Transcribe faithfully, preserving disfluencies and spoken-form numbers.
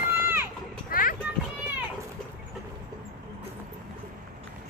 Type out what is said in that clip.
Huh?